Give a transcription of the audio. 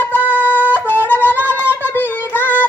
सोडवेला weight बिगार.